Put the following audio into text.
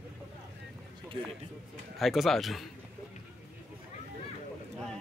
Security. Haiko sawa tu.